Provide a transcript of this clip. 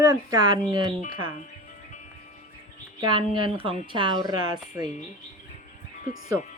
รื่องการเงินค่ะ การเงินของชาวราศี พฤษภ